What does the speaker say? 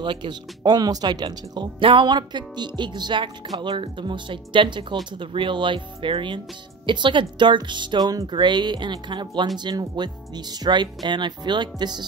Like is almost identical. Now I want to pick the exact color, the most identical to the real life variant. It's like a dark stone gray and it kind of blends in with the stripe, and I feel like this is